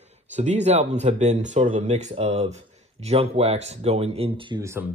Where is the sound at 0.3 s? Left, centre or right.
Right.